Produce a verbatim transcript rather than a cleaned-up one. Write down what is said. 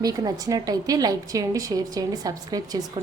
మీకు నచ్చినట్టయితే లైక్ చేయండి, షేర్ చేయండి, సబ్స్క్రైబ్ చేసుకోండి.